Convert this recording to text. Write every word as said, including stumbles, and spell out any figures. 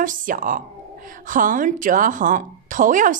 小，横折横，头要。